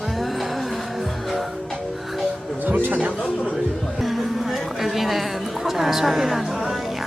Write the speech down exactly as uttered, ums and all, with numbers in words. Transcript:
삼천이야? 여기는 코너샵이라는 곳이야.